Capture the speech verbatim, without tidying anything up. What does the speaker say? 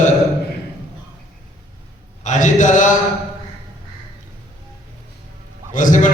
Ajitdada Walse.